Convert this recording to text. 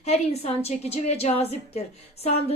Her insan çekici ve caziptir.